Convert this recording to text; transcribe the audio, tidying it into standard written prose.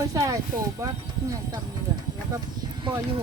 ใส่โตบักเนี่ยจำนี่แหละแล้วก็ปล่อยอยู่